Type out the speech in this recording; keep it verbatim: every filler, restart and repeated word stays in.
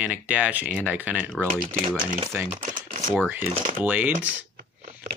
Dash, and I couldn't really do anything for his blades.